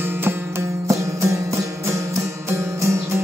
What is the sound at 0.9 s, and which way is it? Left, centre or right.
Music, right.